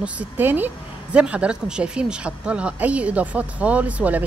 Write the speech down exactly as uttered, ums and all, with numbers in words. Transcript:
النص التاني. زي ما حضراتكم شايفين مش حاطه لها اي إضافات خالص ولا.